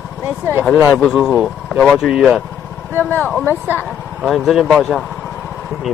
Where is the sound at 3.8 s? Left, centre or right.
Centre.